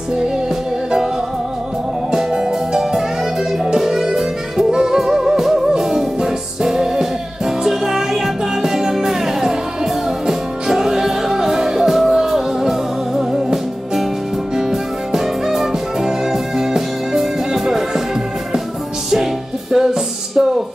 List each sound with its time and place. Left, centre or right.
2.0 s music: centre
19.7 s music: centre